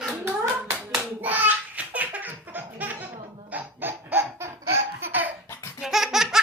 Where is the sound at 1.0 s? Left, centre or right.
Right.